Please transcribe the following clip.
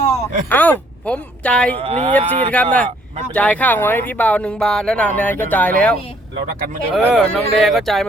เอ้าผมจ่ายนี่ FC นะครับนะ จ่ายค่าหอยพี่บ่าว1 บาทแล้วนะนายก็จ่ายแล้ว เรารักกันเหมือนเดิม เออน้องแดก็จ่าย